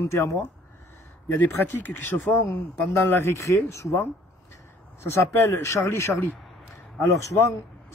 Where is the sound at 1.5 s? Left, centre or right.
Left.